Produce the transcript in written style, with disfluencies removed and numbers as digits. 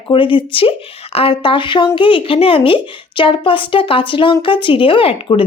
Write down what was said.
করে দিচ্ছি। আর তার সঙ্গে এখানে আমি 4-5টা কাঁচা লঙ্কা চিড়েও অ্যাড করে।